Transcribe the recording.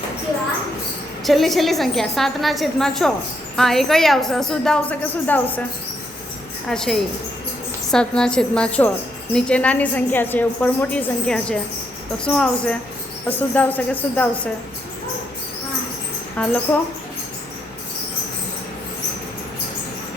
છેલ્લી છેલ્લી સંખ્યા 7ના છેદમાં 6. હા, એ કઈ આવશે? અશુદ્ધ આવશે કે શુદ્ધ આવશે? આ છે એ 7ના છેદમાં 6. નીચે નાની સંખ્યા છે, ઉપર મોટી સંખ્યા છે, તો શું આવશે? અશુદ્ધ આવશે કે શુદ્ધ આવશે? હા, લખો.